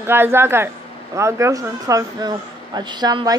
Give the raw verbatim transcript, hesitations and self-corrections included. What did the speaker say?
Guys, I got my girlfriend comes from I sound like.